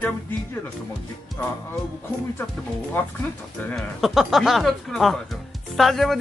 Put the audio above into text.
アム DJ の人も興奮しちゃって、もう熱くなっちゃってね。みんな熱くなったでしょ。スタジアム。